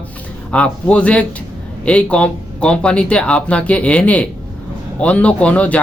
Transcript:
Project এই কোম্পানিতে আপনাকে এনে অন্য কোনো।